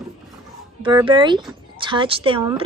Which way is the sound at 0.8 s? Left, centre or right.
Centre.